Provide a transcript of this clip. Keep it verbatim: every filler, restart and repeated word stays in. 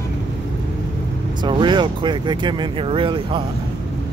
So real quick, they came in here really hot.